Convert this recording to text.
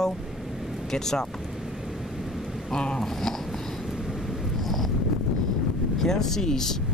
Gets up. He then sees.